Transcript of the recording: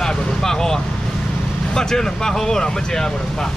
无200块啊，捌这200块有人欲食无200。